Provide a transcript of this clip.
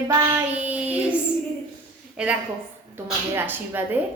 22। এ দেখো, তোমাদের আশীর্বাদে।